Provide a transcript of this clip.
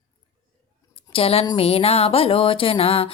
చలన్మీనాభలోచన.